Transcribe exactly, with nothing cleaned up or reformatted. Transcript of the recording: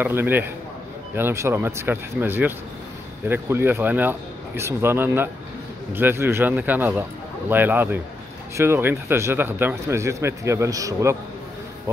المليح يلا مشروع ما تسكر تحت مازيرت إلا كل فغانا اسم ضنانا دلات لوجان كندا والله العظيم. شو دور غير تحتاج جات خدام حتى مازيرت ما يتقابل الشغل.